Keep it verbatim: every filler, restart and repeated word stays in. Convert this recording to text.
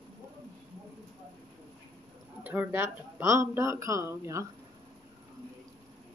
It turned out to bomb dot com, y'all.